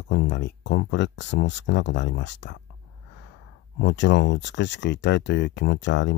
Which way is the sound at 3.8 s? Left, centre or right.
Left.